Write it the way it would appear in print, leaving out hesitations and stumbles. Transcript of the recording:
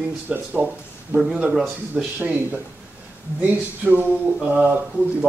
Things that stop Bermuda grass is the shade. These two cultivars.